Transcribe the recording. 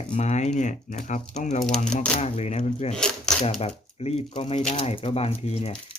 ไม้เนี่ยนะครับต้องระวังมากๆเลยนะเพื่อนๆจะแบบรีบก็ไม่ได้เพราะบางทีเนี่ย